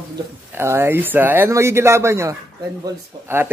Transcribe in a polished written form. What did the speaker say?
Ayos ah. Ano magiging laban nyo? 10 balls po. Ah,